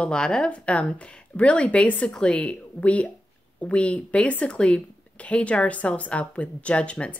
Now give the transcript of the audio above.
A lot of. Really, basically, we basically cage ourselves up with judgments.